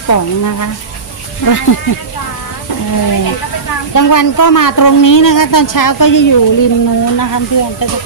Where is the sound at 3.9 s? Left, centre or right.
Left.